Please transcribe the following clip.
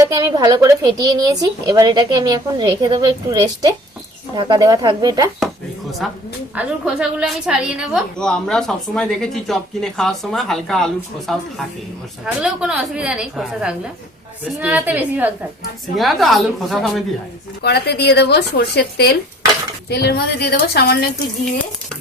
এটাকে আমি ভালো করে ফেটিয়ে নিয়েছি। এবার এটাকে আমি এখন রেখে দেবো একটু রেস্টে, ঢাকা দেওয়া থাকবে এটা। এই খোসা, আলুর খোসাগুলো আমি ছাড়িয়ে নেব। তো আমরা সবসময় দেখেছি চপ কিনে খাওয়ার সময় হালকা আলুর খোসাও থাকে ওর সাথে। থাকলেও কোনো অসুবিধা নেই, খোসা থাকলে সিঙ্গারাতে বেশিরভাগ থাকে। সিঙ্গারা তো আলুর খোসা সমেতই হয়। কড়াতে দিয়ে দেবো সর্ষের তেল। তেলের মধ্যে দিয়ে দেবো সামান্য একটু জিরে।